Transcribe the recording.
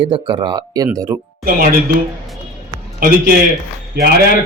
ಖೇದಕರ ಎಂದರು. ಮಾಡಿದ್ದು. ಅದಕ್ಕೆ ಯಾರ್ಯಾರು.